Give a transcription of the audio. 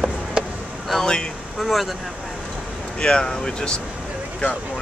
No, Only we're more than halfway. Yeah, we just got more.